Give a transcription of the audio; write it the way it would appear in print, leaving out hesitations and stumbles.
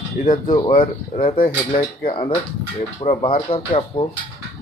इधर जो वायर रहता है हेडलाइट के अंदर, ये पूरा बाहर करके आपको।